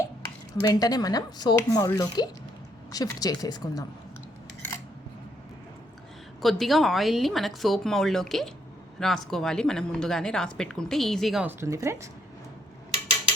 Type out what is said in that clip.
వెంటనే మనం soap మౌల్డ్లోకి shift చేసేసుకుందాం. కొద్దిగా ఆయిల్ని మనకు సోప్ మౌల్డ్లోకి రాసుకోవాలి. మనం ముందుగానే రాసి పెట్టుకుంటే ఈజీగా వస్తుంది ఫ్రెండ్స్.